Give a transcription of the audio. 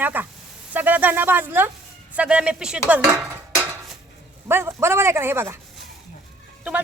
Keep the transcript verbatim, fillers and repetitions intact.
हो का, सगळं धना भाजलं, सगळं मी पिशवीत भरलं. बर बरोबर आहे का नाही? हे बघा तुम्हाला.